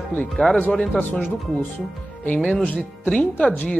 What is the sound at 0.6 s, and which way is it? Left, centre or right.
Speech, left.